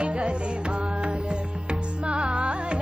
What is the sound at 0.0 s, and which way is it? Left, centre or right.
Music, right.